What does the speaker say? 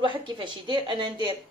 واحد كيفاش يدير. أنا ندير.